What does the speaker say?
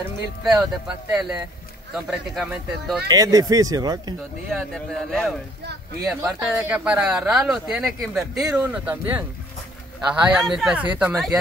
1000 pesos de pasteles son prácticamente 2 días. Es difícil, Rocky. 2 días de pedaleo. Y aparte de que para agarrarlos tiene que invertir uno también. Ajá, ya 1000 pesitos, ¿me entiendes?